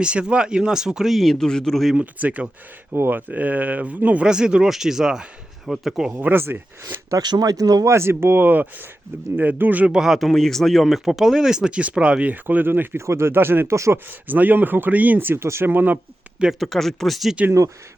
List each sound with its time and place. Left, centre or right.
0.0 s speech: centre
1.1 s speech: centre
2.0 s speech: right
2.9 s speech: right
4.3 s speech: centre
6.1 s speech: right
7.1 s speech: right
7.9 s speech: right
9.9 s speech: centre; by 13.0 s right
13.0 s speech: right
13.7 s speech: right
14.1 s speech: right
15.4 s speech: right
16.6 s speech: centre